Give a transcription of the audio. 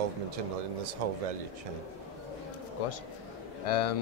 Involvement in this whole value chain? Of course.